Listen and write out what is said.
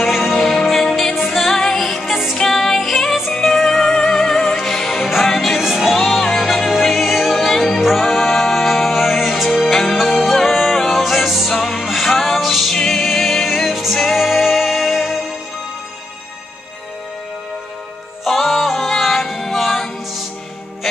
And it's like the sky is new, and it's warm and real and bright, and the world has somehow shifted all at once.